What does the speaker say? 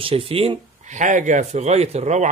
شايفين حاجة في غاية الروعة.